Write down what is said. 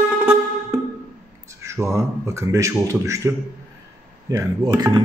Şu an bakın 5 volta düştü. Yani bu akünün